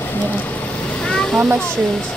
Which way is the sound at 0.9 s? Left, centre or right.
Centre.